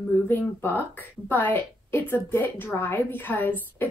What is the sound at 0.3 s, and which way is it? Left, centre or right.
A woman's voice, left.